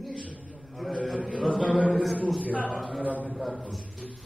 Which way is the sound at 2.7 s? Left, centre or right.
Centre.